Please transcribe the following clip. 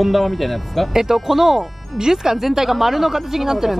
ン玉みたいなやつですか？この美術館全体が丸の形になってるん。